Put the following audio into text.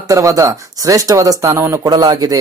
ಮಹತ್ತರವಾದ ಶ್ರೇಷ್ಠವಾದ ಸ್ಥಾನವನ್ನು ಕೊಡಲಾಗಿದೆ.